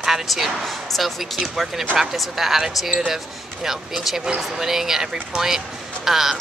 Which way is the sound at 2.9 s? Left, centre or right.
Centre.